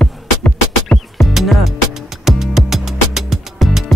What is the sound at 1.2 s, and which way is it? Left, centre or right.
Music, centre.